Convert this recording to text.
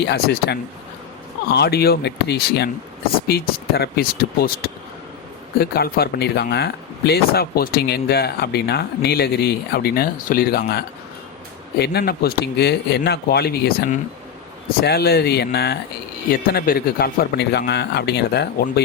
Assistant, audiometrician, speech therapist போஸ்ட்க்கு call for பண்ணியிருக்காங்க. Place of posting எங்கே அப்படின்னா நீலகிரி அப்படின்னு சொல்லியிருக்காங்க. என்னென்ன போஸ்டிங்கு, என்ன குவாலிஃபிகேஷன், சேலரி என்ன, எத்தனை பேருக்கு கால்ஃபார் பண்ணியிருக்காங்க அப்படிங்கிறத ஒன் பை